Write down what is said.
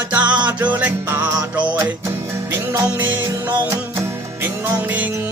จาเจอเล็กตาจอย นิ่งนองนิ่งนอง นิ่งนองนิ่ง